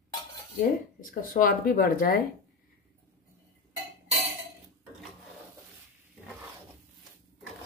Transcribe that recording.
ये इसका स्वाद भी बढ़ जाए।